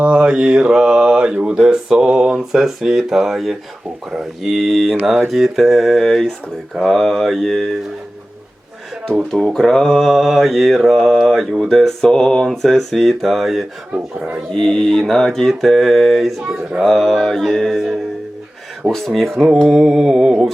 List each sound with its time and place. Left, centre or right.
0.0 s mantra: centre
9.3 s mantra: centre
14.5 s mantra: centre
17.2 s music: centre
17.7 s mantra: centre
19.6 s mantra: centre